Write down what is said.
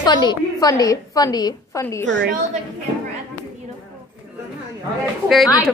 Fundy, fundy, fundy, fundy. Show the camera at this beautiful. Very beautiful.